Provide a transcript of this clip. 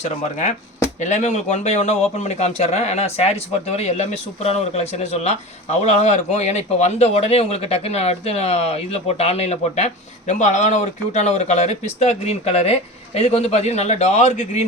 பாருங்க, எல்லாமே உங்களுக்கு ஒன் பை ஒன்னாக ஓப்பன் பண்ணி காமிச்சிடுறேன். ஏன்னா சாரீஸ் பொறுத்தவரை எல்லாமே சூப்பரான ஒரு கலெக்ஷனே சொல்லலாம். அவ்வளோ அழகாக இருக்கும். ஏன்னா இப்போ வந்த உடனே உங்களுக்கு டக்குன்னு நான் எடுத்து நான் இதில் போட்டேன், ஆன்லைனில் போட்டேன். ரொம்ப அழகான ஒரு க்யூட்டான ஒரு கலரு, பிஸ்தா க்ரீன் கலரு. இதுக்கு வந்து பார்த்தீங்கன்னா நல்ல டார்க் க்ரீன்.